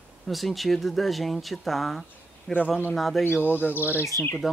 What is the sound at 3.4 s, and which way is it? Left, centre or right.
Speech, left.